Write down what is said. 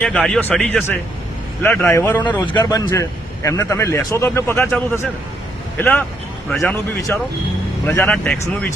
ગાડીઓ સડી જશે, એટલે ડ્રાઈવરોનો રોજગાર બંધ છે. એમને તમે લેશો તો એમને પગાર ચાલુ થશે ને. એટલે પ્રજાનું બી વિચારો, પ્રજાના ટેક્સનું વિચારો.